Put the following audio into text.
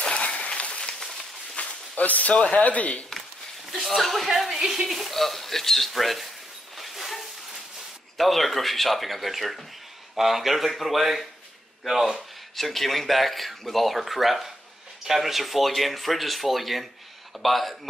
It's so heavy. It's so heavy. It's just bread. That was our grocery shopping adventure. Got everything put away. Got all sent Kaylene back with all her crap. Cabinets are full again. Fridge is full again. I bought.